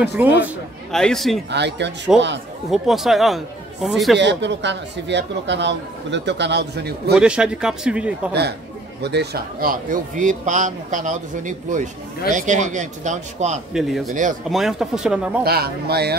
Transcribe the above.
Plus, aí sim. Aí tem um desconto. Vou postar, ó. Como você for. Se vier pelo canal, pelo teu canal do Juninho Plus. Vou deixar de capa esse vídeo aí, pra falar. É, vou deixar. Ó, eu vi pá no canal do Juninho Plus. Vem que a gente dá um desconto. Beleza. Beleza? Amanhã tá funcionando normal? Tá, amanhã.